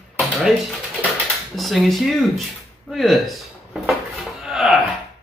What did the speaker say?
Right? This thing is huge. Look at this.